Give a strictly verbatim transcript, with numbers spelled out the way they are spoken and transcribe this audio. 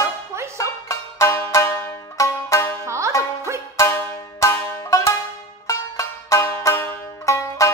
どっこいしょ。はあどっこい。